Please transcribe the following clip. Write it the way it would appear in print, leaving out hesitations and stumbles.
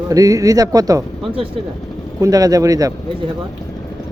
Reserve কত? 50 টাকা। কোন জায়গায় যাবো রিজার্ভ? এই যে হেবার।